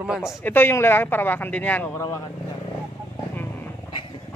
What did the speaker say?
Months. Ito yung lalaki, parawakan din yan. Oh, parawakan din yan.